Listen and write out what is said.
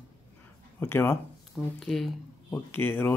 ஓகேவா? Okay. Okay.